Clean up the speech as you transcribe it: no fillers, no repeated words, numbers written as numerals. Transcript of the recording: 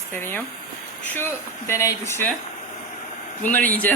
Göstereyim. Şu deney dışı. Bunları yiyeceğiz.